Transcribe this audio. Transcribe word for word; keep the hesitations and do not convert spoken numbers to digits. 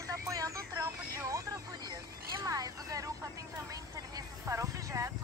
Apoiando o trampo de outras gurias. E mais, o Garupa tem também serviços para objetos.